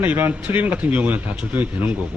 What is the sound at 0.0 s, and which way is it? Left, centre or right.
Speech, right.